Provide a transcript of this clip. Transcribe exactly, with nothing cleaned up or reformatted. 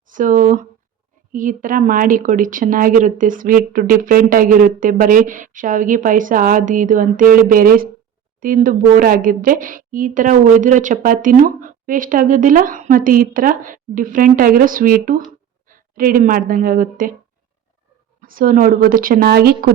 So ಈ ಥರ ಮಾಡಿ ಕೊಡಿ, ಚೆನ್ನಾಗಿರುತ್ತೆ ಸ್ವೀಟು, ಡಿಫ್ರೆಂಟಾಗಿರುತ್ತೆ. ಬರೀ ಶಾವಿಗೆ ಪಾಯಸ ಅದು ಇದು ಅಂತೇಳಿ ಬೇರೆ ತಿಂದು ಬೋರ್ ಆಗಿದ್ದರೆ ಈ ಥರ ಉಳಿದಿರೋ ಚಪಾತಿನೂ ವೇಸ್ಟ್ ಆಗೋದಿಲ್ಲ, ಮತ್ತು ಈ ಥರ ಡಿಫ್ರೆಂಟಾಗಿರೋ ಸ್ವೀಟು ರೆಡಿ ಮಾಡ್ದಂಗೆ ಆಗುತ್ತೆ. ಸೊ ನೋಡ್ಬೋದು, ಚೆನ್ನಾಗಿ.